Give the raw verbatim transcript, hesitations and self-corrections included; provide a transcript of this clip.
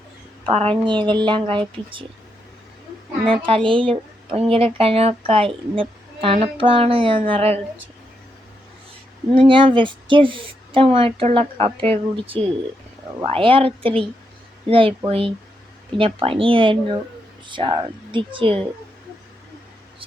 പറഞ്ഞ് ഇതെല്ലാം കഴിപ്പിച്ച്. ഇന്ന് തലയിൽ ഭയങ്കര കനമൊക്കെ. ഇന്ന് തണുപ്പാണ് ഞാൻ നിറയെ കുടിച്ചത്. ഇന്ന് ഞാൻ വ്യത്യസ്തമായിട്ടുള്ള കാപ്പിയൊക്കെ കുടിച്ച് വയറിത്തിരി ഇതായിപ്പോയി. പിന്നെ പനിയായിരുന്നു, ഛർദ്ദിച്ച്.